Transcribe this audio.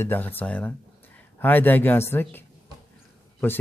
للداخل صايرة. هاي digastric.